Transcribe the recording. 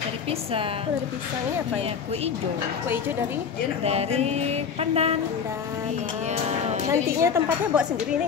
Dari pisang. Oh, dari pisang. Ini apa ini? Iya, kue hijau. Kue hijau dari? Dari pandan. Pandan. Iya. Wow. Cantiknya tempatnya bawa sendiri nih.